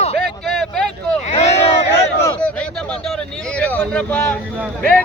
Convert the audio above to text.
ಬೇಕೇ ಬೇಕು. ರೈತ ಬಂದವರು ನೀರು ಬೇಕು ಅಂದ್ರಪ್ಪ.